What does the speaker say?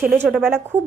ছেলে ছোটবেলা খুব।